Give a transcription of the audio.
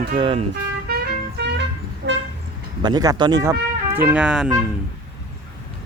เพลิน บรรยากาศตอนนี้ครับทีมงาน